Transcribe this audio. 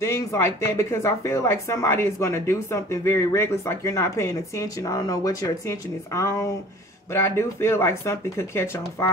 Things like that, because I feel like somebody is going to do something very reckless, like you're not paying attention. I don't know what your attention is on, but I do feel like something could catch on fire.